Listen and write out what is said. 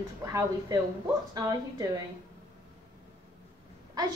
How we feel. What are you doing? As